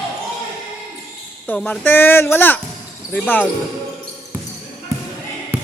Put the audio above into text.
To Martel, wala. Rebound.